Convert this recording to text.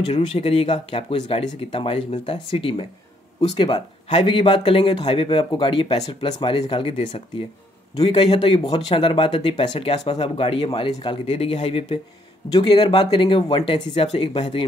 जरूर शेयर करिएगा कि आपको इस गाड़ी से कितना माइलेज मिलता है सिटी में। उसके बाद हाईवे की बात करेंगे तो हाईवे पे आपको गाड़ी ये 65 प्लस माइलेज निकाल के दे सकती है, जो कि कई हद तक ये बहुत शानदार बात आती है। 65 के आसपास आपको गाड़ी ये माइलेज निकाल के दे देगी हाईवे पे, जो कि अगर बात करेंगे 110 सीसी आपसे एक बेहतरीन।